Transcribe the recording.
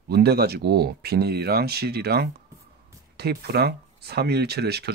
문대 가지고 비닐이랑 실이랑 테이프랑 삼위일체를 시켜.